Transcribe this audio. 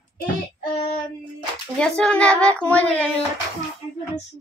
Et bien sûr, on est avec moi, les amis. Un peu de chou.